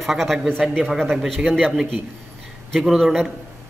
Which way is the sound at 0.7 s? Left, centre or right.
Centre.